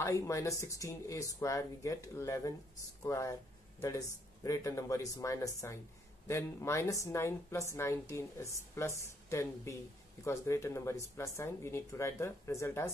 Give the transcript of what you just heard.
I minus 16a square, we get 11 square, that is greater number is minus sign. Then minus 9 plus 19 is plus 10b, because greater number is plus sign, we need to write the result as.